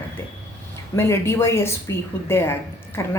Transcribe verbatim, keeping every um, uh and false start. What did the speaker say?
ಆಮೇಲೆ D Y S P ಹುದ್ದೆ ಆಗಿ ಕರ್ನಾಟಕ.